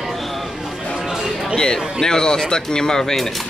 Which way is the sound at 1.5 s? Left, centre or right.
Centre.